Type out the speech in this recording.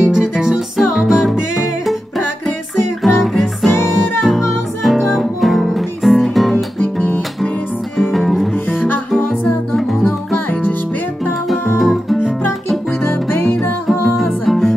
Deixa o sol bater pra crescer, pra crescer. A rosa do amor tem sempre que crescer. A rosa do amor não vai despetalar. Pra quem cuida bem da rosa.